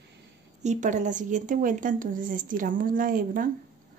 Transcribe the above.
Y para la siguiente vuelta entonces estiramos la hebra.